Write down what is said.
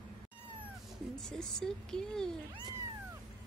This is so cute.